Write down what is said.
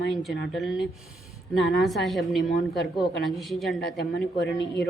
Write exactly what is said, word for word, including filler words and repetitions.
పురమాయించెను. అటులనే నానాసాహెబ్ నిమోన్కర్కు ఒక నగిషీ జెండా తెమ్మని కోరెను. ఈ.